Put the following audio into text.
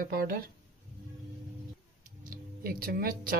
Powder, 1 चम्मच।